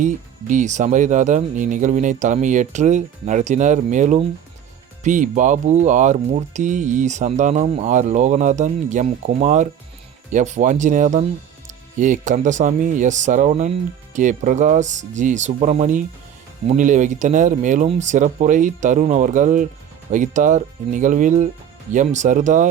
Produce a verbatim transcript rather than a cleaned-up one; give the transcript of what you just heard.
D Sabarinathan இந்நிகழ்வினை தலைமையேற்று நடத்தினர். மேலும் P Babu, R Murthy, E Santhanam, R Loganathan, M Kumar, F Vanchinathan, A Kandasamy, S Saravanan, K Prakash, G Subramani முன்னிலை வகித்தனர். மேலும் சிறப்புரை தருண் அவர்கள் வகித்தார். இந்நிகழ்வில் எம் சருதா.